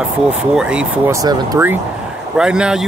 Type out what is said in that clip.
544-8473. Right now, you